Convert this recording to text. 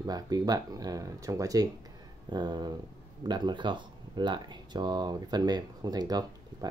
Và quý bạn trong quá trình đặt mật khẩu lại cho cái phần mềm không thành công thì bạn.